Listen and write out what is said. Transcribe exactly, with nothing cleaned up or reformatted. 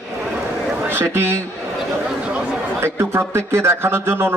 সেটি একটু প্রত্যেককে দেখানোর জন্য।